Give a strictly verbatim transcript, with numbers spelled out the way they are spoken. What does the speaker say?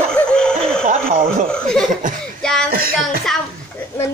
Hết hồn luôn. Trời, mình gần xong. Mình.